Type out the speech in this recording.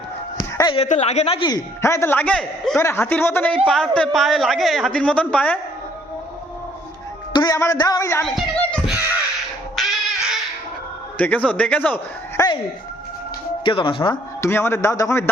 এই এতে লাগে নাকি? হ্যাঁ, এতে লাগে। তোমার হাতির মতন এই পাতে পায়ে লাগে, এই হাতির মতন পায়ে। তুমি আমার দাও, আমি আমি দেখেছো দেখেছো? এই কে জানা শোনা, তুমি আমাদের দাও, দেখো আমি।